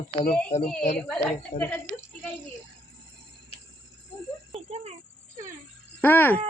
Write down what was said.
Hello hello hello hello hello. हा.